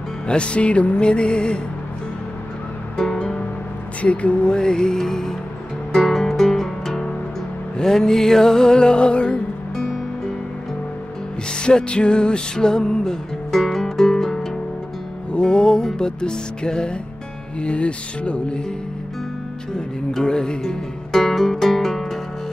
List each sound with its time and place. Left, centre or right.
0.3 s music: left
3.0 s music: centre
4.0 s music: left
9.8 s music: centre
11.5 s music: centre
20.1 s music: centre